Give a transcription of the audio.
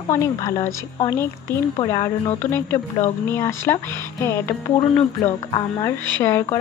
অনেক ভালো আছি। অনেক দিন পরে আরও নতুন একটা ব্লগ নিয়ে আসলাম। হ্যাঁ, এটা পুরনো ব্লগ, আমার শেয়ার করা।